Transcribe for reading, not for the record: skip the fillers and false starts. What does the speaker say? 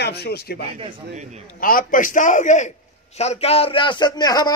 अफसोस की बात, आप पछताओगे। सरकार रियासत में हम।